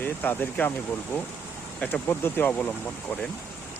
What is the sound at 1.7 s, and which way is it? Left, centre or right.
Speech, left.